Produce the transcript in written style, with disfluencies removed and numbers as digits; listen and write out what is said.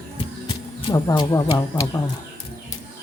เบาๆเบาๆเบาๆ